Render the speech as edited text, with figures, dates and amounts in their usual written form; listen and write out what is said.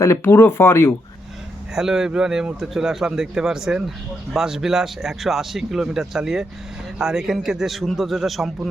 তাহলে পুরো for you. Hello everyone, এই মুহূর্তে চলে আসলাম, দেখতে পারছেন বাসবিলাস 180 কিলোমিটার চালিয়ে। আর এখানকে যে সৌন্দর্যটা সম্পূর্ণ।